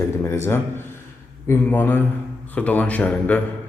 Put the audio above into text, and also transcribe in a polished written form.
Təqdim edəcəm. Ünvanı Xırdalan şəhərində.